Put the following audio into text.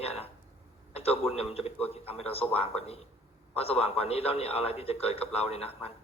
นะ ไอ้ตัวบุญเนี่ยมันจะเป็นตัวที่ทำให้เราสว่างกว่านี้พอสว่างกว่านี้แล้วเนี่ยอะไรที่จะเกิดกับเราเนี่ยนะมัน